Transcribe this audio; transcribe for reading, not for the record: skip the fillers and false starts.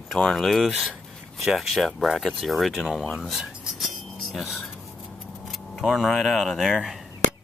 Torn loose. Jackshaft brackets, the original ones. Yes. Torn right out of there.